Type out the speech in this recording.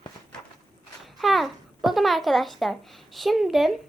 Ha, buldum arkadaşlar. Şimdi.